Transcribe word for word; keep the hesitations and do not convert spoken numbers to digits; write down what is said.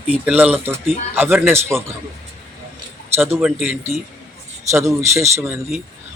ఈ పిల్లలతోటి awareness programme, చదువు అంటే ఏంటి, చదువు విశేషమైంది.